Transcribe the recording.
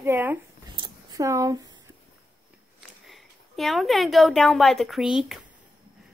There. So, yeah, we're going to go down by the creek.